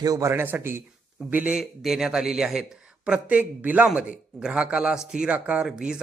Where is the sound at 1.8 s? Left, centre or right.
Centre.